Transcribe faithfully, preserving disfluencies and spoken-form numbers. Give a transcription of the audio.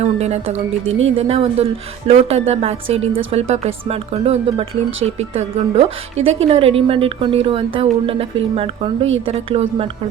ಉಂಡೆನ ತಗೊಂಡಿದ್ದೀನಿ. ಇದನ್ನು ಒಂದು ಲೋಟದ ಬ್ಯಾಕ್ ಸೈಡಿಂದ ಸ್ವಲ್ಪ ಪ್ರೆಸ್ ಮಾಡಿಕೊಂಡು ಒಂದು ಬಟ್ಲಿನ ಶೇಪಿಗೆ ತಗೊಂಡು, ಇದಕ್ಕೆ ನಾವು ರೆಡಿ ಮಾಡಿ ಇಟ್ಕೊಂಡಿರುವಂಥ ಹೂರ್ಣನ ಫಿಲ್ ಮಾಡಿಕೊಂಡು ಈ ಥರ ಕ್ಲೋಸ್ ಮಾಡ್ಕೊಳ್ಬೇಕು.